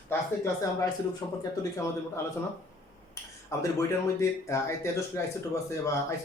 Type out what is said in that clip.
তো আজকের ক্লাসে আমরা আইসোটোপ সম্পর্কে এতটুকু আমাদের আলোচনা। আমাদের বইটার মধ্যে তেজস্ক্রিয় আইসোটোপ আছে বা।